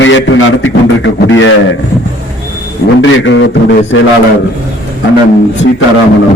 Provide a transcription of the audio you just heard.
ஏற்று நடத்தி கொண்டிருக்கக்கூடிய ஒன்றிய கழகத்தினுடைய செயலாளர் அண்ணன் சீதாராமன்.